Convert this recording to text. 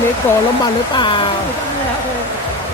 มีโกล้มบอลหรือเปล่า